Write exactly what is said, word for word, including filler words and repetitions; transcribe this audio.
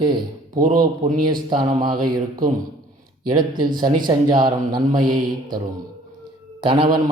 பூர்வ புண்ணியஸ்தானமாக இருக்கும் இடத்தில் சனி சஞ்சாரம் நன்மையை தரும். கணவன்.